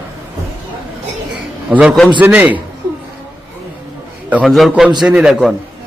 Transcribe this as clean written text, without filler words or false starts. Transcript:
জ্বর কমছে নি? এখন জ্বর কমছে নি? এখন?